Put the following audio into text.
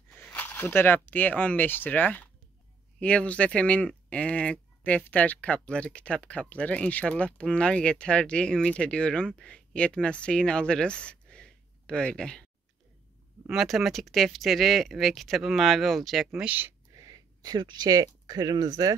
Bu da raptiye 15 lira. Yavuz Efe'min defter kapları, kitap kapları. İnşallah bunlar yeter diye ümit ediyorum. Yetmezse yine alırız. Böyle. Matematik defteri ve kitabı mavi olacakmış. Türkçe kırmızı.